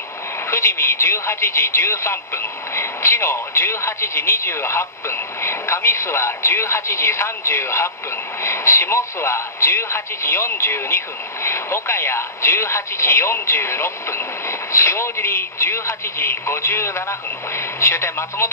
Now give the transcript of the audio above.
富士見18時13分、茅野18時28分、上諏訪18時38分、下諏訪18時42分、岡谷18時46分、塩尻18時57分、終点松本。